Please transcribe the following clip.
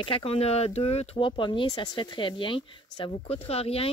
Quand on a 2, 3 pommiers, ça se fait très bien. Ça vous coûtera rien.